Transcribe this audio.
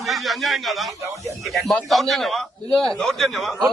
ఇది అన్యాయం కదా? దౌర్జన్యమా? దౌర్జన్యమా?